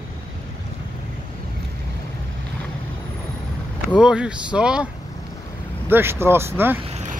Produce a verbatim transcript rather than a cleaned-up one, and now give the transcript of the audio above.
Hoje só destroço, né?